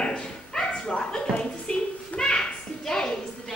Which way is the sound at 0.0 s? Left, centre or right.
Centre.